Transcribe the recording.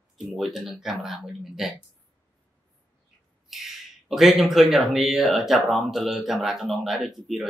ជាមួយទៅនឹងកាមេរ៉ាមួយនេះមែនទែន។ OK ខ្ញុំឃើញអ្នកនរគ្នាចាប់អារម្មណ៍ទៅលើកាមេរ៉ា Canon ដែរដូចជា។